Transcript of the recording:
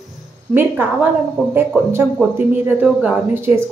మీరు కావాలనుకుంటే కొంచెం కొత్తిమీరతో గార్నిష్ చేసుకో.